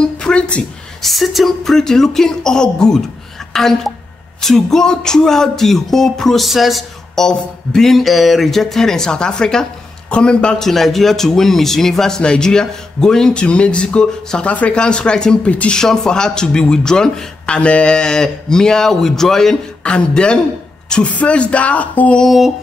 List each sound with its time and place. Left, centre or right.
0.2 s a sound: centre
1.0 s a man's voice: centre
7.2 s a man's voice: centre
14.4 s a man's voice: left; by 19.5 s centre
19.8 s speech: left